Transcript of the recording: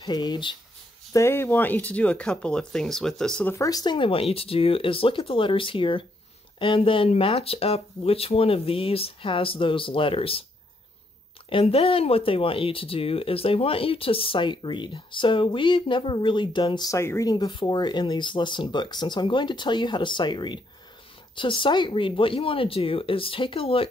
Page, they want you to do a couple of things with this. So the first thing they want you to do is look at the letters here and then match up which one of these has those letters. And then what they want you to do is they want you to sight read. So we've never really done sight reading before in these lesson books, and so I'm going to tell you how to sight read. To sight read, what you want to do is take a look.